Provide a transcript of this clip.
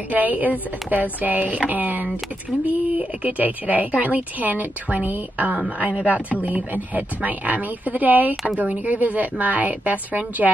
Today is Thursday and it's gonna be a good day today. Currently 10:20. I'm about to leave and head to Miami for the day. I'm going to go visit my best friend Jess.